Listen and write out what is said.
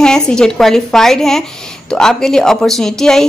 हैं, CTET qualified हैं, तो आपके लिए अपॉर्चुनिटी आई।